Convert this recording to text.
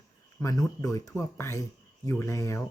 มนุษย์โดยทั่วไปอยู่แล้ว